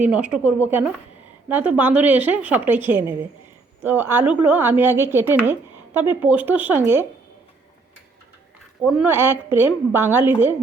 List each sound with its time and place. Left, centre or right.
0.0 s a woman's voice: centre
8.8 s speech: centre